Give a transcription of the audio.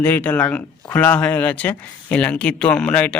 এটা খোলা হয়ে গেছে এই লাঙ্কি। তো আমরা এটা।